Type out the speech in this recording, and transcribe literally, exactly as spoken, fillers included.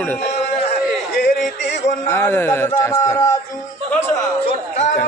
ఏ రీతి అదే, అదే, చేస్తాను. రాజు.